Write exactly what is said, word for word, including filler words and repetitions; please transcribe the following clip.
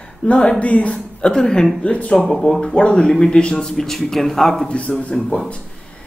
Now at the other hand, let's talk about what are the limitations which we can have with the service endpoints.